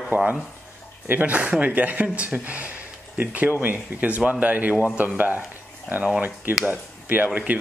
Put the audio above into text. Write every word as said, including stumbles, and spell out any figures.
One, even though I gave him to, he'd kill me because one day he'll want them back, and I want to give that, be able to give.